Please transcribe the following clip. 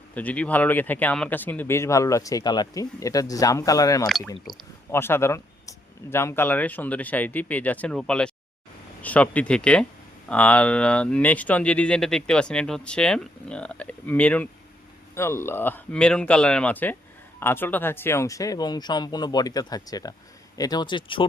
তো যদি ভালো লেগে থাকে, আমার কাছে কিন্তু বেশ ভালো লাগছে এই কালারটি। এটা জাম কালারের মাঝে কিন্তু অসাধারণ জাম কালারের সুন্দরী শাড়িটি পেয়ে যাচ্ছেন রূপালয় শপটি থেকে। আর নেক্সট ওয়ান যে ডিজাইনটা দেখতে পাচ্ছেন, এটা হচ্ছে মেরুন, আল্লাহ, মেরুন কালারের মাঝে। আঁচলটা থাকছে এই অংশে এবং সম্পূর্ণ বডিতে থাকছে এটা। এটা হচ্ছে ছোট।